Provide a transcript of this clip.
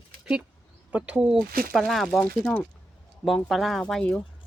พริกปลาทูพริกปลาร้าบองพี่น้อง บองปลาร้าไว้อยู่